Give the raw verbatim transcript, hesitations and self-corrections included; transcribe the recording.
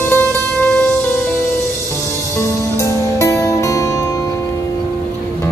(no speech)